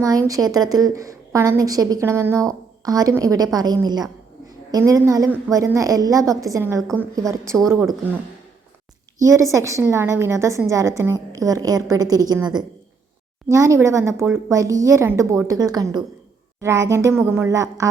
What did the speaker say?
ക്ഷേത്രത്തിൽ പണം നിക്ഷേപിക്കണമെന്നോ ആരും ഇവിടെ പറയുന്നില്ല. എന്നിരുന്നാലും വരുന്ന എല്ലാ ഭക്തജനങ്ങൾക്കും ഇവർ ചോറ് കൊടുക്കുന്നു. ഈ ഒരു സെക്ഷനിലാണ് വിനോദസഞ്ചാരത്തിന് ഇവർ ഏർപ്പെടുത്തിയിരിക്കുന്നത്. ഞാനിവിടെ വന്നപ്പോൾ വലിയ രണ്ട് ബോട്ടുകൾ കണ്ടു. ഡ്രാഗന്റെ മുഖമുള്ള ആ.